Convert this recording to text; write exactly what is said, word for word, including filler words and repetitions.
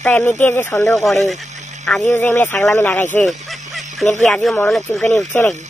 তা এমনিতে যে সন্দেহ করে, আজও যে এমনি ছাগলামি লাগাইছে, কি আজও মরণের চুলকানি উঠছে নাকি?